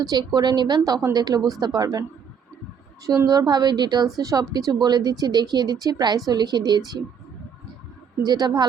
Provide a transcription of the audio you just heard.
Check করে নেবেন, তখন দেখলে বুঝতে পারবেন। সুন্দরভাবে ডিটেলসে সব কিছু বলে দিচ্ছি, দেখিয়ে দিচ্ছি, প্রাইসও লিখে দিয়েছি। যেটা ভালো।